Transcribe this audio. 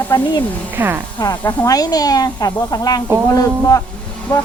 ปลานิ่น ค่ะ ค่ะก็หอยแน่ค่ะบ่อข้างล่างที่บ่เลิกบ่